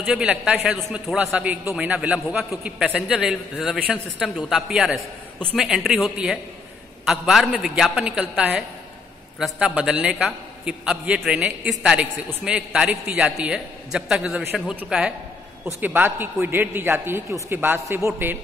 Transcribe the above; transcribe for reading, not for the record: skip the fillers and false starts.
मुझे भी लगता है शायद उसमें थोड़ा सा भी 1-2 महीना विलंब होगा, क्योंकि passenger rail reservation system जो होता है PRS, उसमें एंट्री होती है, अखबार में विज्ञापन निकलता है रास्ता बदलने का कि अब ये ट्रेनें इस तारीख से, उसमें एक तारीख दी जाती है जब तक रिजर्वेशन हो चुका है, उसके बाद की कोई डेट दी जाती है कि उसके बाद से वो ट्रेन।